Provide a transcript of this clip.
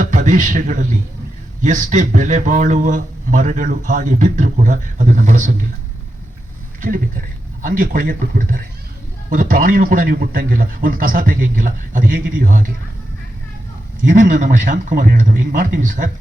ಪ್ರದೇಶಗಳಲ್ಲಿ ಎಷ್ಟೇ ಬೆಲೆ ಬಾಳುವ ಮರಗಳು ಹಾಗೆ ಬಿದ್ದರೂ ಕೂಡ ಅದನ್ನು ಬಳಸೋಂಗಿಲ್ಲ. ಕೇಳಿಬೇಕಾರೆ ಹಂಗೆ ಕೊಳೆಯಕ್ಕೆ ಬಿಟ್ಬಿಡ್ತಾರೆ. ಒಂದು ಪ್ರಾಣಿನೂ ಕೂಡ ನೀವು ಮುಟ್ಟಂಗಿಲ್ಲ, ಒಂದು ಕಸ ತೆಗೆಯಂಗಿಲ್ಲ, ಅದು ಹೇಗಿದೆಯೋ ಹಾಗೆ. ಇದನ್ನು ನಮ್ಮ ಶಾಂತಕುಮಾರ್ ಹೇಳಿದ್ರು, ಹಿಂಗೆ ಮಾಡ್ತೀವಿ ಸರ್.